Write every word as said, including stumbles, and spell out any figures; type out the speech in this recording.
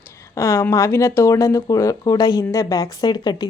ಮಾವಿನ ತೋರಣನೂ ಕೂಡ ಹಿಂದೆ ಬ್ಯಾಕ್ ಸೈಡ್ ಕಟ್ಟಿ.